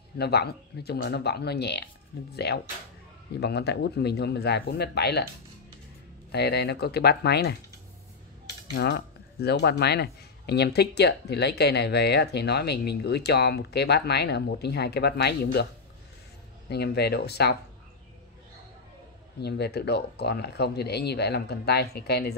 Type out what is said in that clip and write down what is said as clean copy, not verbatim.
Nó võng, nói chung là nó võng, nó nhẹ, nó dẻo. Như bằng ngón tay út mình thôi mà dài 4,7 m lận. Đây đây nó có cái bát máy này. Đó, dấu bát máy này. Anh em thích chứ thì lấy cây này về thì nói mình gửi cho một cái bát máy nữa, 1 đến 2 cái bát máy gì cũng được. Anh em về độ sau, anh em về tự độ, còn lại không thì để như vậy làm cần tay. Thì cây này.